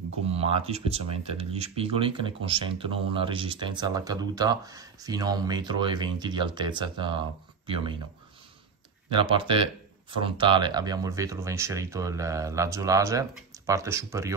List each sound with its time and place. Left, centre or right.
0.3 s speech: right
9.1 s speech: centre